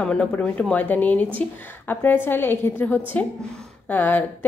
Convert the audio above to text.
সামান্য পরিমাণ একটু ময়দা নিয়ে নিচ্ছি। আপনারা চাইলে এক্ষেত্রে হচ্ছে